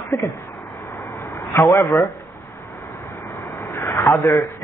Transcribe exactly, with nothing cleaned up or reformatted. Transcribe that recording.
However, other